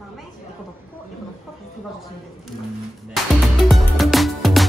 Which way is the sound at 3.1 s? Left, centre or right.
Centre.